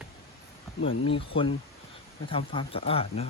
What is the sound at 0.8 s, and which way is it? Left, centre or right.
Speech, centre.